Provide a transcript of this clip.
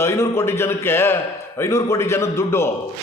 500 ಕೋಟಿ ಜನಕ್ಕೆ, 500 ಕೋಟಿ ಜನದ ದುಡ್ಡು.